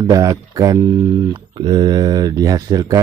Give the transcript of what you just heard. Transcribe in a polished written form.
Akan dihasilkan.